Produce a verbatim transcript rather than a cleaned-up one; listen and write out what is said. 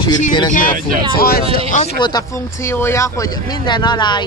Csirkének mi a funkciója? Az, az volt a funkciója, hogy minden alá.